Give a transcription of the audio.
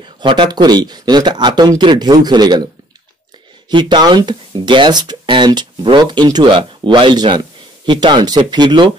হঠাৎ করেই যেন একটা আতঙ্কের ঢেউ খেলে গেল। He turned, gasped and broke into a wild run. He turned, সে ফিরল।